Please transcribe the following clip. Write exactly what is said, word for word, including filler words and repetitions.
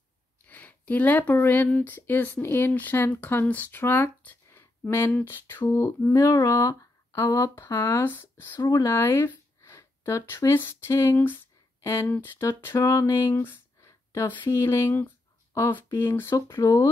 The labyrinth is an ancient construct meant to mirror our path through life, the twistings and the turnings, the feeling of being so close.